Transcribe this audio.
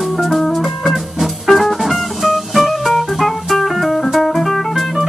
(no speech)